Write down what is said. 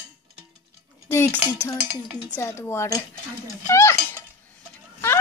Dixie Tonk is inside the water.